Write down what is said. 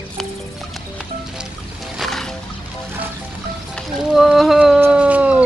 Wow.